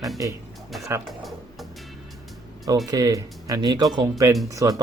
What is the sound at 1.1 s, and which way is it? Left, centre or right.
Music, centre.